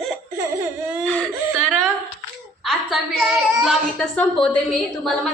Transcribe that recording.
तर आजचा ब्लॉग इथं संपवते मी तुम्हाला.